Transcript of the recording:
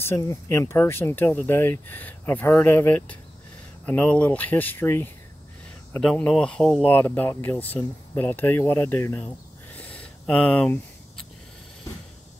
In person till today. I've heard of it. I know a little history. I don't know a whole lot about Gilson, but I'll tell you what I do know.